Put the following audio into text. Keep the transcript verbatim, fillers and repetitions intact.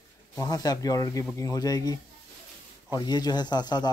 वहाँ से आपकी ऑर्डर की बुकिंग हो जाएगी। और ये जो है साथ साथ।